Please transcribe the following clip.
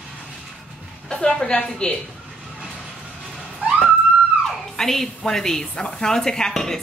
That's what I forgot to get. I need one of these. I can only take half of this.